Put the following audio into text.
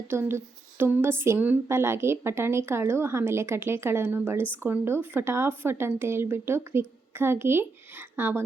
ಮತ್ತೊಂದು ತುಂಬ ಸಿಂಪಲಾಗಿ ಬಟಾಣಿ ಕಾಳು ಆಮೇಲೆ ಕಡಲೆಕಾಳನ್ನು ಬಳಸ್ಕೊಂಡು ಫಟಾಫಟ್ ಅಂತ ಹೇಳ್ಬಿಟ್ಟು ಕ್ವಿಕ್ಕಾಗಿ.